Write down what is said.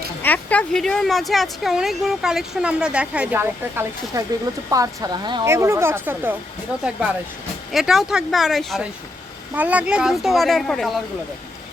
একটা ভিডিওর মাঝে আজকে অনেকগুলো কালেকশন আমরা দেখাই দেব। আরেকটা কালেকশন থাকবে, এগুলো হচ্ছে পার ছাড়া। হ্যাঁ, এগুলো গজ কত? এটাও থাকবে 250। এটাও থাকবে 250। 250। ভালো লাগলে দ্রুত অর্ডার করেন। কালারগুলো দেখেন।